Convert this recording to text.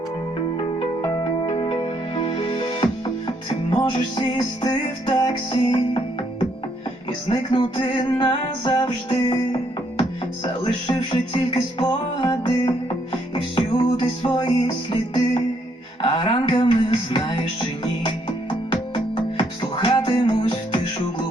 Ти можеш сісти в таксі і зникнути назавжди, залишивши тільки спогади і всюди свої сліди. А ранками, знаєш чи ні, слухатимусь в тишу.